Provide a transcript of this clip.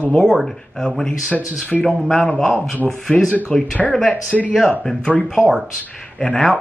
The Lord, when he sets his feet on the Mount of Olives, will physically tear that city up in three parts, and out